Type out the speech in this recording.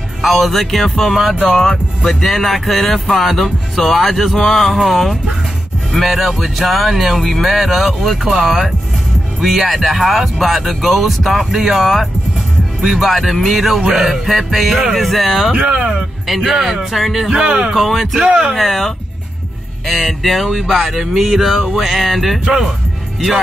I was looking for my dog, but then I couldn't find him, so I just went home. Met up with John and we met up with Claude. We at the house, about to go stomp the yard. We about to meet up with Pepe and Gazelle. And then turn this whole co into some hell. And then we about to meet up with Ander. You